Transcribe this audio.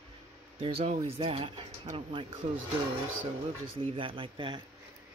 There's always that. I don't like closed doors, so we'll just leave that like that.